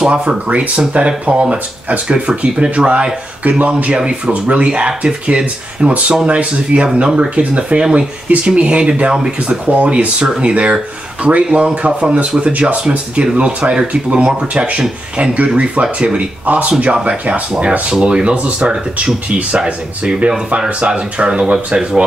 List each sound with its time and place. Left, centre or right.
0.0 s speech: right
3.4 s speech: right
3.9 s speech: right
4.6 s speech: right
15.3 s speech: right
16.4 s speech: right
17.8 s speech: right
18.2 s speech: right
20.0 s speech: right